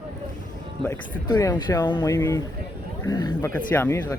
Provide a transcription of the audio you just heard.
Bo ekscytuję się moimi wakacjami, że tak.